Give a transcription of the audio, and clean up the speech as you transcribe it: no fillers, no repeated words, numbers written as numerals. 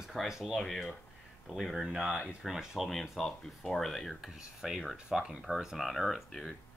Christ, I love you. Believe it or not, he's pretty much told me himself before that you're his favorite fucking person on earth, dude.